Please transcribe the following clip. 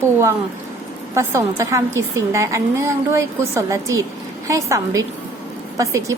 ปวง ประสงค์จะทำกิจสิ่งใดอันเนื่องด้วยกุศลจิต ให้สัมฤทธิ์ ประสิทธิ